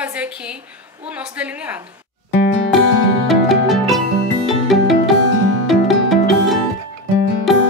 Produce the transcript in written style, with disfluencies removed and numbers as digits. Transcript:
Fazer aqui o nosso delineado.